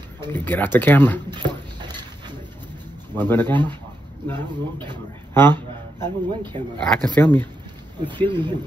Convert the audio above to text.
Get out the camera. Want to be on the camera? No, I don't want camera. Huh? I don't want camera. I can film you. You film him.